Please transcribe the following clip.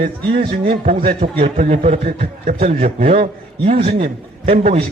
이일수님 봉사의 조끼 10벌 협찬해 주셨고요. 이우수님 햄버거.